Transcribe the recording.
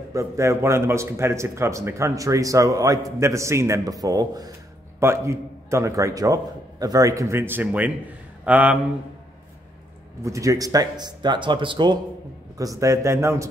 They're one of the most competitive clubs in the country, so I'd never seen them before. But you've done a great job, a very convincing win. Did you expect that type of score? Because they're known to